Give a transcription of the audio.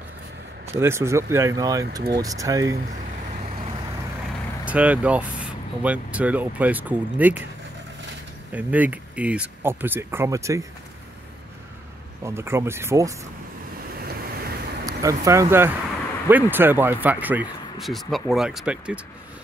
So this was up the A9 towards Tain, turned off and went to a little place called Nigg. And Nigg is opposite Cromarty on the Cromarty Forth, and found a wind turbine factory, which is not what I expected.